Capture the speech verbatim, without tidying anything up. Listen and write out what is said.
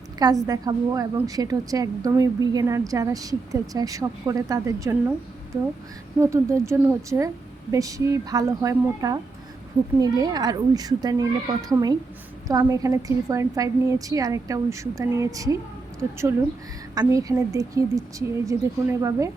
কাজ দেখাবো এবং সেটা হচ্ছে একদমই বিগিনার, যারা শিখতে চায় শখ করে তাদের জন্য। তো নতুনদের জন্য হচ্ছে বেশি ভালো হয় মোটা হুক নিলে আর উল সুতা নিলে প্রথমেই। তো আমি এখানে three point five নিয়েছি আর একটা উল সুতা নিয়েছি। তো চলুন আমি এখানে দেখিয়ে দিচ্ছি। এই যে দেখুন, এভাবে।